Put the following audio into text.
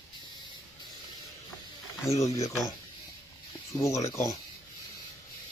ခရမ်းသီးလည်းကောင်းဆူးပုပ်ကလည်းကောင်း။